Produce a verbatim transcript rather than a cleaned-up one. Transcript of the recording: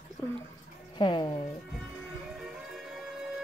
Hey.